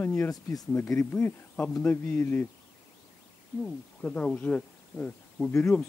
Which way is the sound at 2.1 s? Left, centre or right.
Left.